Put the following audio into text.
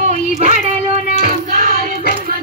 ఈ వాడలోన.